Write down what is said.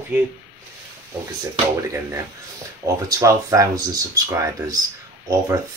You. I can sit forward again now. Over 12,000 subscribers, over